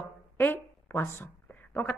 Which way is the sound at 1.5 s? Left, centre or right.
Left.